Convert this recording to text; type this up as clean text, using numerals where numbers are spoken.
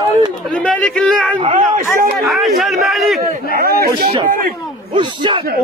الملك اللي عندنا، عاش الملك والشعب والشعب.